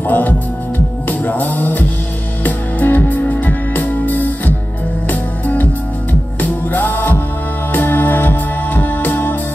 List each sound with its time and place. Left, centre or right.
0.1 s music: left
6.4 s music: left